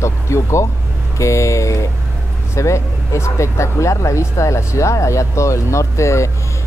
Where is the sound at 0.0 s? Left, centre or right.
Left.